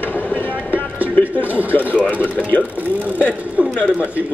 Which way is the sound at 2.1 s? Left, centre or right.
Left.